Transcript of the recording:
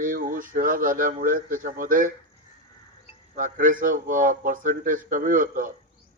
ऊस शिळा झाल्यामुळे त्याच्यामध्ये साखरेचं पर्सेंटेज कमी होतं.